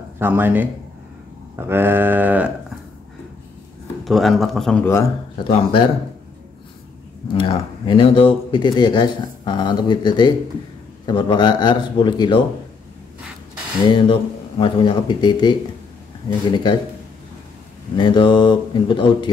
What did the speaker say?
Sama ini pakai itu N402 1 ampere. Nah, ini untuk PTT ya guys. Untuk PTT saya pakai R 10 kilo. Ini untuk masuknya ke PTT ini gini guys. Ini untuk input audio.